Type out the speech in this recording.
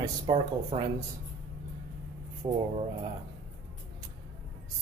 My sparkle friends for.